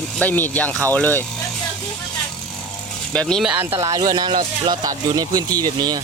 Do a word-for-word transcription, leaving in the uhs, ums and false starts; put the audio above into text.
ใบมีดยางเขาเลย แบบนี้ไม่อันตรายด้วยนะ เราเราตัดอยู่ในพื้นที่แบบนี้